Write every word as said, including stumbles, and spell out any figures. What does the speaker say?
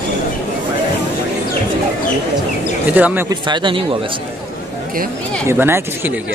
इधर हमें कुछ फ़ायदा नहीं हुआ वैसे। क्या? ये बनाया किसके लिए गया?